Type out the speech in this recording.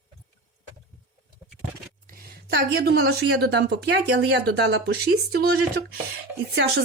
Так, я думала, що я додам по 5, але я додала по 6 ложечок. І ця, що